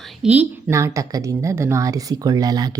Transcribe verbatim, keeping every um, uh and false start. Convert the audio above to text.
ಈ ನಾಟಕದಿಂದ ಅದನ್ನು ಆರಿಸಿಕೊಳ್ಳಲಾಗಿದೆ.